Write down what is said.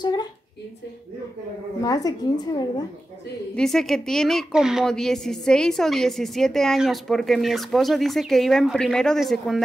Suegra? 15. Más de 15, ¿verdad? Sí. Dice que tiene como 16 o 17 años, porque mi esposo dice que iba en primero de secundaria.